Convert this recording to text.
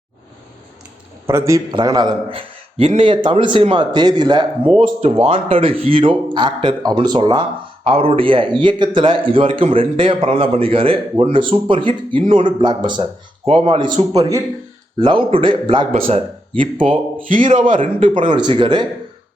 பிரதீப் ரங்கநாதன் இன்னைய தமிழ் சினிமா தேதியில் most wanted hero actor அப்படின்னு சொல்லலாம். அவருடைய இயக்கத்தில் இது வரைக்கும் ரெண்டே படம் தான் பண்ணியிருக்காரு. ஒன்று சூப்பர் ஹிட், இன்னொன்று blockbuster. Comali super hit, Love Today blockbuster. இப்போது ஹீரோவாக ரெண்டு படம் நடிச்சிருக்காரு.